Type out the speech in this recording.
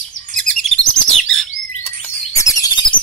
(no speech)